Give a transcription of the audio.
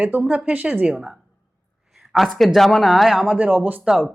তোমরা ফেসে যেও না। আজকের জামানায় আমাদের অবস্থাও।